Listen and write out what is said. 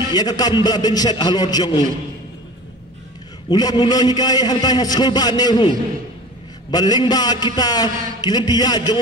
Ya ka kam bala bencet halor jong u. Ulong uno hikai hangtai ha school ba NEHU. Balingba kita kilentia jong.